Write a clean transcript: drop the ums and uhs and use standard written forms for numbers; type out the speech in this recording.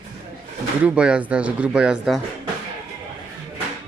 Gruba jazda, że gruba jazda.